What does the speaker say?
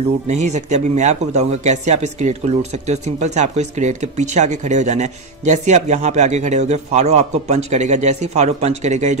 लूट नहीं सकते। अभी मैं आपको बताऊंगा कैसे आप इस क्रेट को लूट सकते हो। सिंपल से आपको इस क्रेट के पीछे आके खड़े हो जाना है। जैसे ही आप यहाँ पे आके खड़े होगे, फारो आपको पंच करेगा। जैसे ही फारो पंच करेगा, ये जो